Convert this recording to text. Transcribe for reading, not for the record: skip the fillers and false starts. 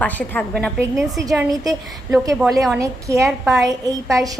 পাশে থাকবে না। প্রেগনেন্সি জার্নিতে লোকে বলে অনেক কেয়ার পায়, এই পায়।